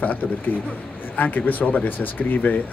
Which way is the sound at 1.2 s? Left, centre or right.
Left.